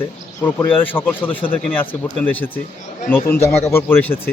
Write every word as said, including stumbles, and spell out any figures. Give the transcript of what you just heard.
পুরো পরিবারের সকল সদস্যদেরকে নিয়ে আজকে ভোট কেন্দ্রে এসেছি, নতুন জামা কাপড় পরে এসেছি।